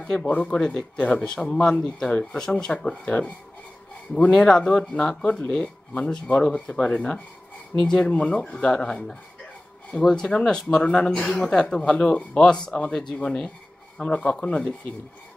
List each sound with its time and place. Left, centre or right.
0.0 s speech: centre
4.3 s speech: centre